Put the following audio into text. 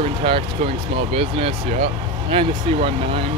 Tax killing small business, yep. And the C19.